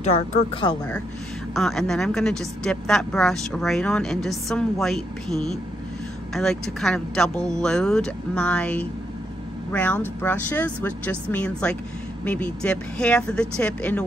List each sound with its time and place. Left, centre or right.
0.0 s speech: left
1.5 s a woman's voice: centre